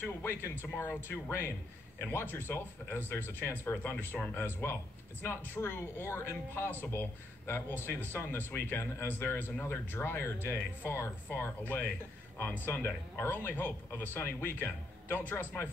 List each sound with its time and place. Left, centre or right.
0.0 s speech: left